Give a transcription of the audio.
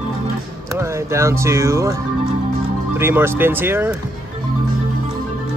All right, down to 3 more spins here.